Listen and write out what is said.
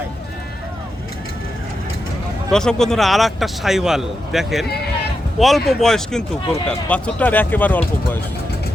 দর্শক বন্ধুরা, আর একটা সাইওয়াল দেখেন, অল্প বয়স কিন্তু গরুটার, বাছুরটার একেবারে অল্প বয়স।